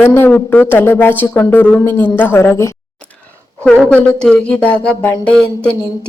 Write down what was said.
ಅದನ್ನೇ ಉಟ್ಟು ತಲೆಬಾಚಿಕೊಂಡು ರೂಮಿನಿಂದ ಹೊರಗೆ ಹೋಗಲು ತಿರುಗಿದಾಗ ಬಂಡೆಯಂತೆ.